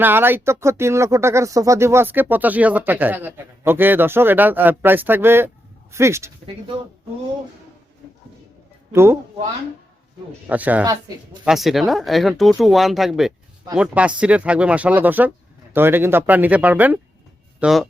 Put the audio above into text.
2.5 লক্ষ 3 লক্ষ টাকার সোফা দিব আজকে 85,000 টাকায়। 85,000 টাকা। ওকে দর্শক, এটা প্রাইস থাকবে ফিক্সড। এটা কিন্তু 2 2 1 2। আচ্ছা। 5 সিট। 5 সিটের না? এখন 2 2 1 থাকবে, মোট 5 সিটের থাকবে মাশাআল্লাহ দর্শক। তো এটা কিন্তু আপনারা নিতে পারবেন। তো।